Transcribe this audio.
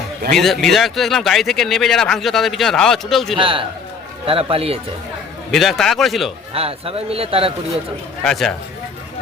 বিধায়ক তো দেখলাম গাড়ি থেকে নেমে যারা ভাঙছিল তাদের পিছনে ধাওয়া ছুটেও ছিল। হ্যাঁ, তারা পালিয়েছে। বিধায়ক তারা করেছিল। হ্যাঁ, সবাই মিলে তারা করিয়েছে। আচ্ছা।